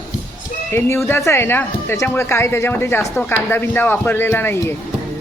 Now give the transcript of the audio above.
हे निवदाचं आहे ना, त्याच्यामुळे काय त्याच्यामध्ये जास्त कांदा बिंदा वापरलेला नाही आहे.